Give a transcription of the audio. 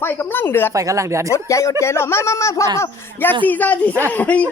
ไฟกำลังเดือด ไฟกำลังเดือด อดใจ อดใจรอ มา มา มา พอ พอ อย่าซีซ่า ซีซ่า